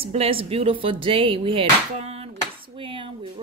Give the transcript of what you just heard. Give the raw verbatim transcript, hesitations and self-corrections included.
Blessed, beautiful day. We had fun. We swam. We